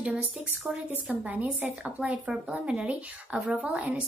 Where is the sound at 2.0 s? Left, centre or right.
Centre.